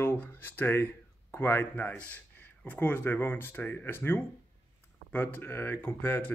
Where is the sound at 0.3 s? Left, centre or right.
Left.